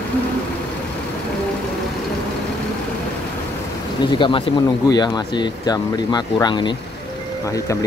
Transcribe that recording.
Ini juga masih menunggu ya, masih jam 5 kurang ini. Masih jam